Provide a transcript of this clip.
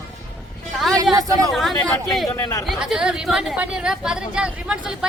என்ன சொல்ல? ரிமாண்ட் பண்ணிடுவேன், 15 நாள் ரிமாண்ட் சொல்லி.